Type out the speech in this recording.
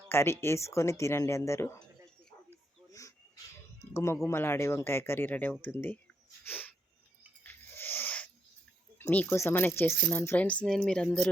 Curry వేసుకొని తినండి అందరూ. గుమగుమలాడే వంకాయ కర్రీ రెడీ అవుతుంది. మీకోసమనే చేస్తున్నాను ఫ్రెండ్స్ నేను. మీరందరూ.